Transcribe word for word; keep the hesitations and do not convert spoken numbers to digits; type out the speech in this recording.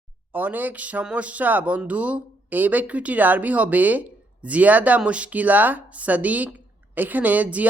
অনেক সমস্যা বন্ধু, এই বাক্যটির আরবি হবে জিয়াদা মুশকিলা সাদিক। এখানে জিয়া।